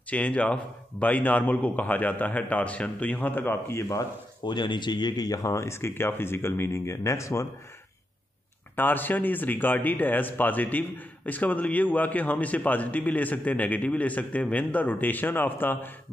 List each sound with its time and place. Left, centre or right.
0.1 s speech: centre; by 4.0 s left
4.5 s speech: left
8.7 s speech: left